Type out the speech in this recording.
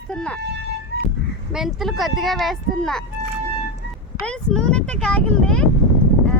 వేస్తున్నా. మెంతులు కొద్దిగా వేస్తున్నా. ఫ్రెండ్స్, నూనె అయితే కాగింది.